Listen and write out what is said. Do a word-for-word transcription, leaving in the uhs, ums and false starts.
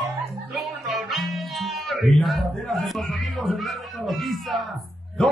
Y las banderas de los amigos del Verde Ecologista.